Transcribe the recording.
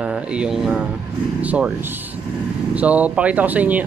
iyong source. So, pakita ko sa inyo yung